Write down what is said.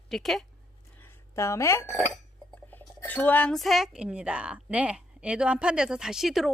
이렇게. 그 다음에 주황색입니다. 네, 얘도 한 판대서 다시 들어.